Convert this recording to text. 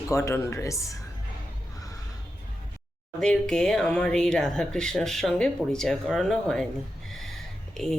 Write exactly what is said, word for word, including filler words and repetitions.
Cotton dress. তাদেরকে আমার এই রাধাকৃষ্ণের সঙ্গে পরিচয় করানো হয়নি। এই।